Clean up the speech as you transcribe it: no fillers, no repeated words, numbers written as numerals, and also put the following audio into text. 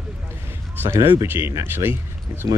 It's like an aubergine, actually. It's almost